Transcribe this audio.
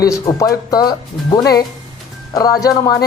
Police उपायुक्त गुन्हे राजन माने.